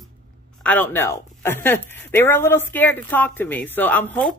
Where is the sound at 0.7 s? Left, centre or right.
Centre.